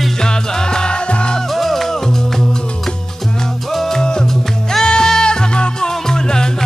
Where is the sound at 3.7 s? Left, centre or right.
Centre.